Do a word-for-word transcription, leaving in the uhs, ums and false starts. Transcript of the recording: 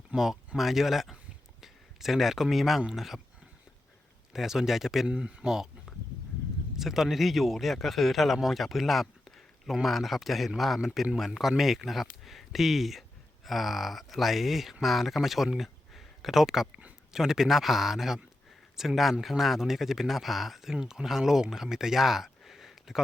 หมอกมาเยอะแล้ว แสงแดดก็มีมั่งนะครับ แต่ส่วนใหญ่จะเป็นหมอก ซึ่งตอนนี้ที่อยู่เนี่ยก็คือถ้าเรามองจากพื้นราบลงมานะครับ จะเห็นว่ามันเป็นเหมือนก้อนเมฆนะครับ ที่อ่าไหลมาแล้วก็มาชนกระทบกับช่วงที่เป็นหน้าผานะครับ ซึ่งด้านข้างหน้าตรงนี้ก็จะเป็นหน้าผา ซึ่งค่อนข้างโล่งนะครับมีแต่หญ้า แล้วก็